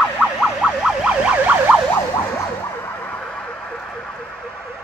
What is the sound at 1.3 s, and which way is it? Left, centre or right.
Emergency vehicle, right.